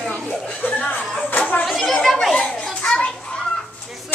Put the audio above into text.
Why'd you do it that way?